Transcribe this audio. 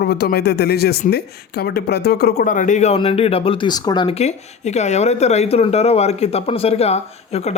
ప్రభుత్వం అయితే తెలియజేసింది. కాబట్టి ప్రతి ఒక్కరు కూడా రెడీగా ఉండండి డబ్బులు తీసుకోవడానికి. ఇక ఎవరైతే రైతులు ఉంటారో వారికి తప్పనిసరిగా ఈ యొక్క